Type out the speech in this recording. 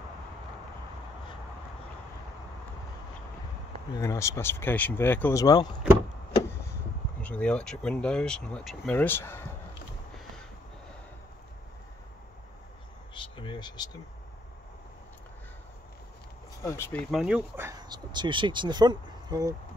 Really nice specification vehicle as well. Comes with the electric windows and electric mirrors. Stereo system. 5-speed manual. It's got two seats in the front, all